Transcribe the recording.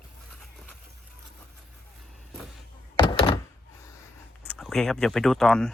โอเคครับ เดี๋ยวไปดูตอน